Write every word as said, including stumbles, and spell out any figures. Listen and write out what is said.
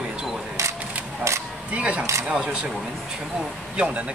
也做过这个。呃，第一个想强调的就是我们全部用的那。